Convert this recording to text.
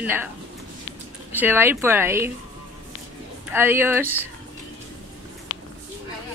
No. Se va a ir por ahí. Adiós.